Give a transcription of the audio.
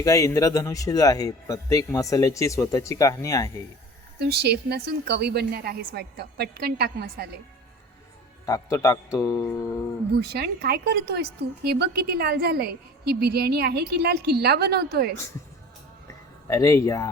काय इंद्रधनुष्य आहेत. प्रत्येक मसाल्याची स्वतःची कहाणी आहे. तू शेफ नसून कवी बनणार आहेस वाटतं. पटकन टाक मसाले. टाकतो टाकतो. भूषण, काय करतोयस तू? हे बघ किती लाल झालंय. ही बिर्याणी आहे की लाल किल्ला बनवतोयस? अरे या.